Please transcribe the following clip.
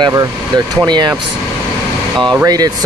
They're 20 amps rated.